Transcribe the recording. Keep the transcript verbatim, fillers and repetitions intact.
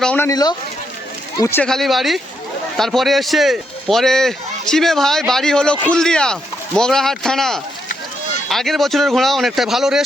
রওনা নিল উচ্ছেখালি বাড়ি। তারপরে এসছে পরে চিমে ভাই, বাড়ি হলো কুলদিয়া, মগরাহাট থানা। আগের বছরের ঘোড়া, অনেকটা ভালো রেস।